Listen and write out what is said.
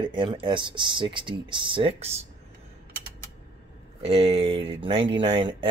MS66, a 99